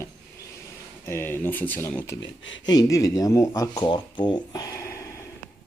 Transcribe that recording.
Non funziona molto bene. E quindi vediamo al corpo.